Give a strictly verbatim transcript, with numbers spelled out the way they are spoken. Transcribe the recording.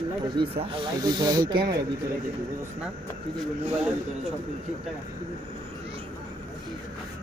বিছা বিছা এই ক্যামেরার ভিতরে দেখবি, বুঝছ না? তুই দেখবি মোবাইলের ভিতরে সব কিছু ঠিকঠাক আছে।